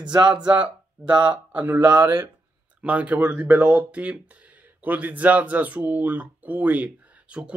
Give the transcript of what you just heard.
Zaza da annullare, ma anche quello di Belotti, quello di Zaza su cui